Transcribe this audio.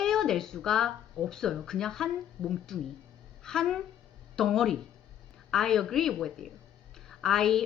떼어낼 수가 없어요. 그냥 한 몸뚱이, 한 덩어리. I agree with you. I